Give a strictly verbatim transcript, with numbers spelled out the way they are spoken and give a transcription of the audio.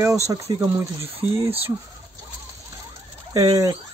Só que fica muito difícil. É,